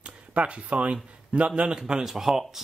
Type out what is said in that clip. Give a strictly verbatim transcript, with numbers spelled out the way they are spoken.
Battery fine. None, none of the components were hot.